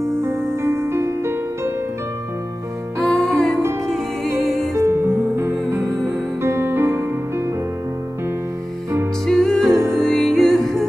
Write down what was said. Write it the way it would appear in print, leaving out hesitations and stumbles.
I will give the world to you.